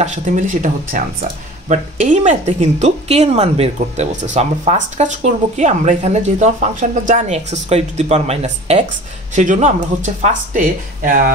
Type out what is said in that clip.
তার সাথে মিলে সেটা হচ্ছে আনসার। বাট এই ম্যাথে কিন্তু কে এর মান বের করতে বলছে। সো আমরা ফার্স্ট কাজ করব কি, আমরা এখানে যেহেতু আমার ফাংশনটা জানি x square to the power minus x, সেই জন্য আমরা হচ্ছে ফার্স্টে